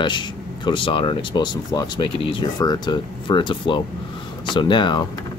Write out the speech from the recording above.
Coat of solder and expose some flux, make it easier for it to flow. So now